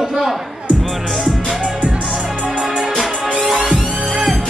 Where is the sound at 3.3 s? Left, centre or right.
Centre.